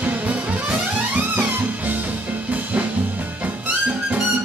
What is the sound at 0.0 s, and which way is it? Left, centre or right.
Music, right.